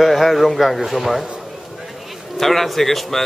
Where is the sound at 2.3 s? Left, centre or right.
Centre.